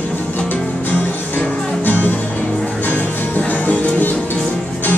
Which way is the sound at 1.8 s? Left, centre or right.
Left.